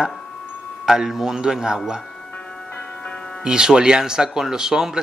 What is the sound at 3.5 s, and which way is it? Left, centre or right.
Speech, centre.